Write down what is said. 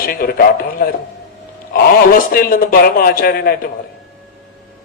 ഒരു കാട്ടാളനായിരുന്നു. ആ അവസ്ഥയിൽ നിന്നും പരമാചാര്യനായിട്ട് മാറി.